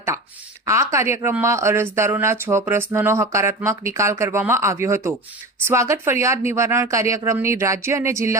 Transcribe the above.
હતા. આ કાર્યક્રમમાં અરજદારોના છ પ્રશ્નોનો હકારાત્મક નિકાલ કરવામાં આવ્યો હતો. સ્વાગત ફરિયાદ નિવારણ કાર્યક્રમની રાજ્ય અને જિલ્લા.